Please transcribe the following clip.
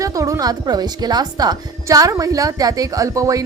तोडून आत प्रवेश केला असता चार महिला, त्यात एक अल्पवयीन.